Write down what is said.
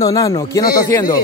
Nano? ¿Quién lo está haciendo?